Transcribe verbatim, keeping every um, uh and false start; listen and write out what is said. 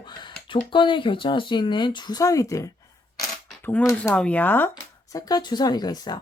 조건을 결정할 수 있는 주사위들, 동물 주사위와 색깔 주사위가 있어요.